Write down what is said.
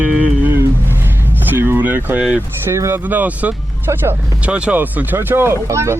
Çiçeğimi buraya koyayım. Çiçeğimin adı ne olsun? Çoço. Çoço olsun. Çoço.